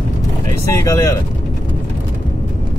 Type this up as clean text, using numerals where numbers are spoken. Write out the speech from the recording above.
É isso aí, galera.